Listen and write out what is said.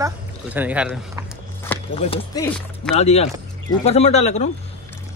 कुछ नहीं यार, जबरदस्ती डाल दिया। ऊपर से मत डाला करो।